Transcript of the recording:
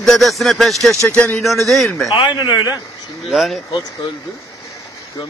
Dedesine peşkeş çeken İnönü değil mi? Aynen öyle. Şimdi Yani- Koç öldü.